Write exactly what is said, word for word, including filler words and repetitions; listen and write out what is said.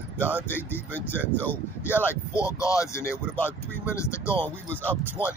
Donte DiVincenzo. He had like four guards in there with about three minutes to go, and we was up twenty.